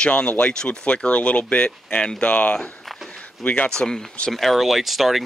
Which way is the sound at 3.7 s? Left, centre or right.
Centre.